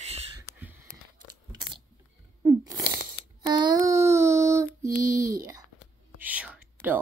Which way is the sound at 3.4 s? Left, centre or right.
Centre.